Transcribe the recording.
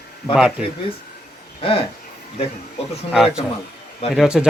Batik. Three piece. হ্যাঁ, দেখেন কত সুন্দর একটা মাল। এটা হচ্ছে।